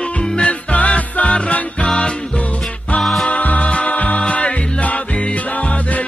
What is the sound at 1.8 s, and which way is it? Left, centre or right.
Music, left.